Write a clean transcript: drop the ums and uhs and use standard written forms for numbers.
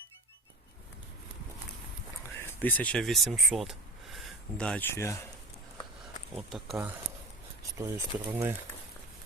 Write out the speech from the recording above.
1800 Дачія. Отака з тої сторони.